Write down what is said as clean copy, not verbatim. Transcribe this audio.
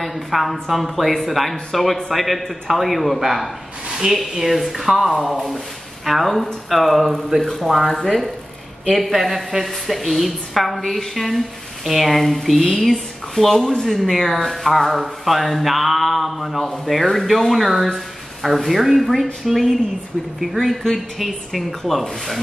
And found some place that I'm so excited to tell you about. It is called Out of the Closet. It benefits the AIDS Foundation, and these clothes in there are phenomenal. Their donors are very rich ladies with very good taste in clothes.